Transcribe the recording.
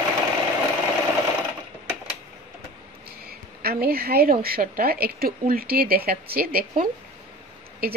আমি হাইয়ের অংশটা একটু উল্টিয়ে দেখাচ্ছি, দেখুন এই।